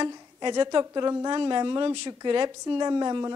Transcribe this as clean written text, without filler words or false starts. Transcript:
Ece doktorumdan memnunum şükür. Hepsinden memnunum.